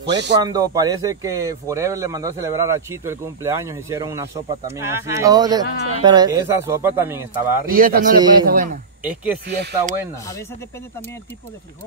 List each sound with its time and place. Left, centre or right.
0.0 s speech: right
0.4 s speech: centre
7.7 s a man's voice: right
9.0 s speech: centre
9.5 s speech: right